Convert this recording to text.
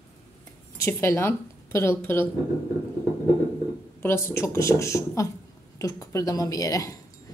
İçi falan pırıl pırıl. Burası çok ışık. Ay dur, kıpırdama bir yere.